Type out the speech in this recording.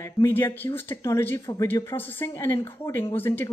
MediaQ's technology for video processing and encoding was integrated.